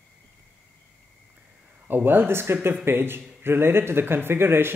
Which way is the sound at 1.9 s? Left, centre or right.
Right.